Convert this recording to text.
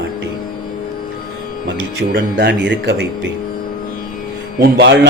மாட்டேன். மகிழ்ச்சியுடன் தான் இருக்க வைப்பேன். உன் வாழ்நாள்.